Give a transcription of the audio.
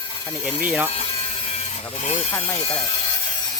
คันนี้ NV เนาะ แล้วก็ไปดูขั้นไม่ก็ได้